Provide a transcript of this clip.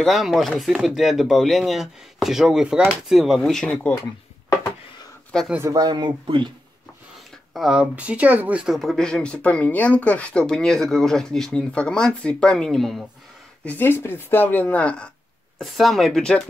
Можно сыпать для добавления тяжелой фракции в обычный корм, в так называемую пыль. Сейчас быстро пробежимся по Миненко, чтобы не загружать лишней информации по минимуму. Здесь представлена самая бюджетная.